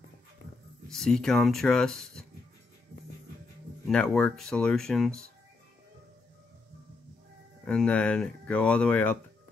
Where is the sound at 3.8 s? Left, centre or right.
Centre.